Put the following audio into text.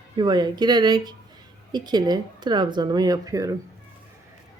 Yuvaya girerek ikili trabzanımı yapıyorum.